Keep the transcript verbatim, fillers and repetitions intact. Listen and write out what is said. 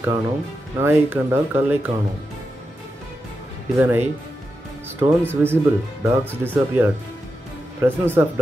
காணோம், நாயை கண்டால் கல்லை காணோம். இதனை stones visible, dogs disappeared, presence of.